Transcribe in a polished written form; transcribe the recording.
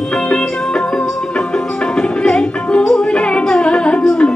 ಕರ್ಪೂರದ.